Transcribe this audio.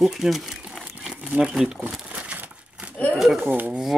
Кухню на плитку. Типа такого.